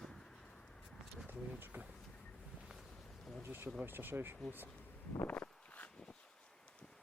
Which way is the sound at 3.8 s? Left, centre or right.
Right.